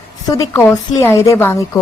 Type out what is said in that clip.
Sudhi costly ആയതേ വാങ്ങിക്കോ.